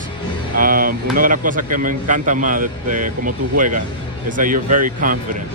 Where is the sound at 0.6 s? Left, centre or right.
Right.